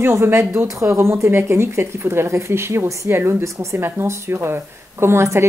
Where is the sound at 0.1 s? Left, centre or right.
Right.